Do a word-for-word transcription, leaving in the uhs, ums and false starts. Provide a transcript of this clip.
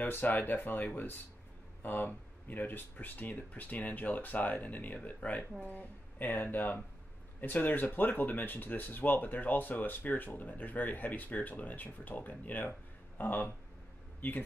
No side definitely was, um, you know, just pristine, the pristine angelic side in any of it, right? Right. And um, and so there's a political dimension to this as well, but there's also a spiritual dimension. There's a very heavy spiritual dimension for Tolkien, you know. Um, you can